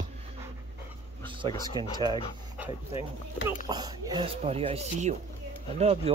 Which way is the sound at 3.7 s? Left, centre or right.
Centre.